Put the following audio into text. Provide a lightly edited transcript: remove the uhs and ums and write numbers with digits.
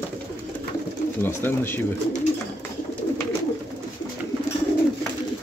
Tu następny siwy.